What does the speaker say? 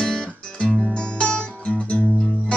(no speech)